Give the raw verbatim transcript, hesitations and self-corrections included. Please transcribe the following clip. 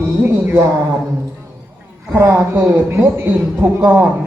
วิญญาณ คราเกิดเม็ดดินทุกก้อน